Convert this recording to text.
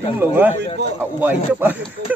Tung lo a uai chop a.